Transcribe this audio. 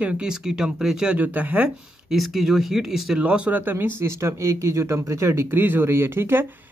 क्योंकि इसकी टेम्परेचर जो होता है, इसकी जो हीट इससे लॉस हो रहा था, mean system A की जो टेम्परेचर डिक्रीज हो रही है, ठीक है।